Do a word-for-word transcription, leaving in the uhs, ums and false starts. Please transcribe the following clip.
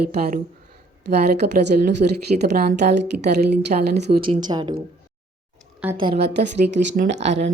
తెలిపారు. ద్వారక ప్రజలను సురక్షిత ప్రాంతాలకి తరలించాలని సూచించాడు. ఆ తర్వాత శ్రీకృష్ణుడు.